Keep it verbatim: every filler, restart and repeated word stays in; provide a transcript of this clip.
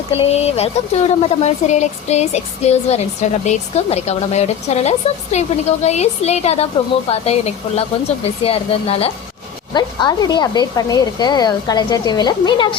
மக்களே, welcome to நம்ம Tamil serial express. Exclusive and instant அப்டேட்ஸ்க்கு மறக்காம நம்ம யூடியூப் சேனலை சப்ஸ்கிரைப் பண்ணிக்கோங்க. எஸ், லேட்டாக தான் ப்ரோமோ பார்த்தேன். எனக்கு ஃபுல்லாக கொஞ்சம் பிஸியாக இருந்ததுனால. But already update பண்ணியிருக்கு கலைஞர் டிவியில் மீனாட்சி.